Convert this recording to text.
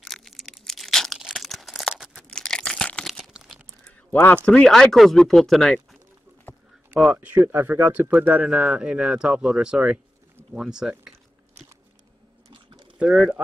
Wow, 3 Icos we pulled tonight. Oh, shoot, I forgot to put that in a top loader. Sorry. One sec. Third.